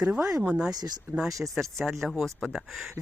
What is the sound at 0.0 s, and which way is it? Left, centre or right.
Speech, centre.